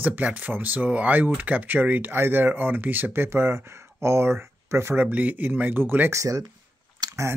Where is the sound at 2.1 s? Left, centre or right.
Right.